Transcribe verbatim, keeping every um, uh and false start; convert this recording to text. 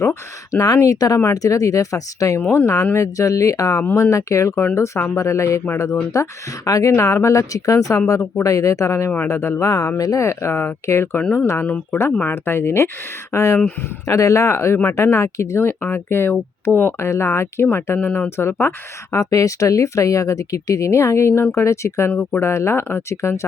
ನಾನು ಈ ಥರ ಮಾಡ್ತಿರೋದು ಇದೇ ಫಸ್ಟ್ ಟೈಮು. ನಾನ್ ವೆಜ್ಜಲ್ಲಿ ಅಮ್ಮನ್ನ ಕೇಳಿಕೊಂಡು ಸಾಂಬಾರೆಲ್ಲ ಹೇಗೆ ಮಾಡೋದು ಅಂತ. ಹಾಗೆ ನಾರ್ಮಲಾಗಿ ಚಿಕನ್ ಸಾಂಬಾರು ಕೂಡ ಇದೇ ಥರನೇ ಮಾಡೋದಲ್ವ, ಆಮೇಲೆ ಕೇಳಿಕೊಂಡು ನಾನು ಕೂಡ ಮಾಡ್ತಾಯಿದ್ದೀನಿ. ಅದೆಲ್ಲ ಮಟನ್ ಹಾಕಿದ್ದು, ಹಾಗೆ ಉಪ್ಪು ಎಲ್ಲ ಹಾಕಿ ಮಟನನ್ನು ಒಂದು ಸ್ವಲ್ಪ ಆ ಪೇಸ್ಟಲ್ಲಿ ಫ್ರೈ ಆಗೋದಕ್ಕೆ ಇಟ್ಟಿದ್ದೀನಿ. ಹಾಗೆ ಇನ್ನೊಂದು ಕಡೆ ಚಿಕನ್ಗೂ ಕೂಡ ಎಲ್ಲ ಚಿಕನ್.